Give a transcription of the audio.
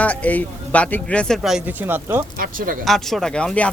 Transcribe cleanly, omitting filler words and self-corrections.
এই বাটিক ড্রেসের প্রাইস দিচ্ছি মাত্র 800 টাকা। 800 টাকা, অনলি।